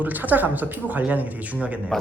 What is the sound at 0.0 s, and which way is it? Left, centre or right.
Speech, right.